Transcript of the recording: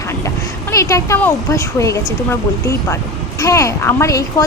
ঠান্ডা, মানে এটা একটা আমার অভ্যাস হয়ে গেছে, তোমরা বলতেই পারো। হ্যাঁ, আমার এই।